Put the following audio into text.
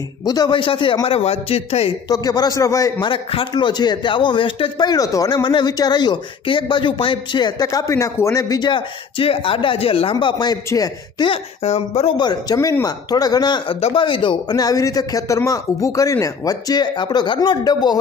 બુધાભાઈ સાથે અમારે વાતચીત થઈ તો કે પરાશરાભાઈ, મારે ખાટલો છે તે આવો વેસ્ટેજ પડ્યો હતો અને મને વિચાર આવ્યો કે એક બાજુ પાઇપ છે તે કાપી નાખું અને બીજા જે આડા જે લાંબા પાઇપ છે તે બરોબર જમીનમાં થોડા ઘણા દબાવી દઉં અને આવી રીતે ખેતરમાં ઊભું કરીને વચ્ચે આપણો ઘરનો જ ડબ્બો.